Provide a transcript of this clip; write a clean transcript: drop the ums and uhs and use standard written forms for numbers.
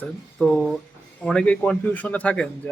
তো অনেকেই কনফিউশনে থাকেন যে।